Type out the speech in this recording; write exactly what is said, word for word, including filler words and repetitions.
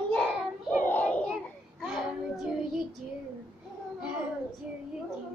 am, here I am. How do you do? How do you do?